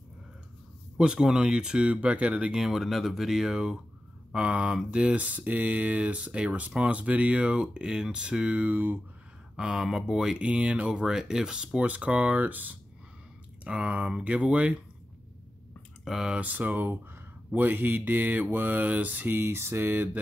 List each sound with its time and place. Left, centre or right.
0.9 s speech: centre
2.5 s speech: centre
4.3 s speech: right
9.6 s speech: centre
9.8 s speech: centre
10.3 s speech: right
11.1 s speech: centre
11.8 s speech: right
13.7 s speech: right
16.0 s speech: centre
16.3 s mantra: right
19.3 s a sound: right